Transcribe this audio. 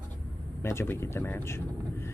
Imagine we get the match.